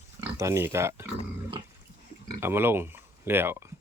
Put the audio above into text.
ตอนนี้ก็เอามาลงแล้ว